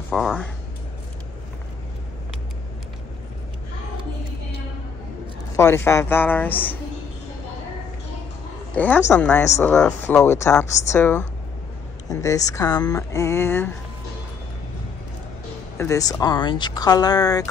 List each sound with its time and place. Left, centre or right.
0.1 s speech: centre
5.6 s speech: centre
8.7 s speech: centre
15.8 s speech: centre